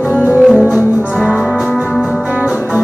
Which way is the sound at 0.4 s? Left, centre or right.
Centre.